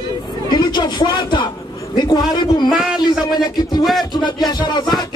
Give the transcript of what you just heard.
Kilichofuata ni kuharibu mali za mwenyekiti wetu na biashara zake.